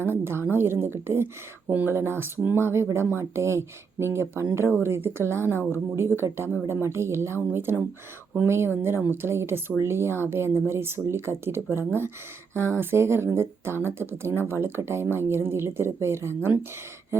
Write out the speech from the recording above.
தனம் இருந்துக்கிட்டு உங்களை நான் சும்மாவே விட மாட்டேன், நீங்கள் பண்ணுற ஒரு இதுக்கெல்லாம் நான் ஒரு முடிவு கட்டாமல் விட மாட்டேன், எல்லா உண்மையை வந்து நான் முத்தழகிட்ட சொல்லியே ஆவேன் அந்த மாதிரி சொல்லி கத்திட்டு போகிறாங்க. சேகர் வந்து தனத்தை பார்த்திங்கன்னா வலுக்கட்டாயமாக அங்கேருந்து இழுத்துட்டு போயிடுறாங்க.